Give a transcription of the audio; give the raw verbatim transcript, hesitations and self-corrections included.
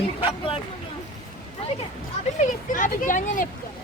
Abi gel. Abi de geçsin. Abi yan yana yapacağız.